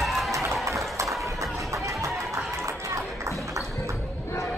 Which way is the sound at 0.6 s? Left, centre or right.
Right.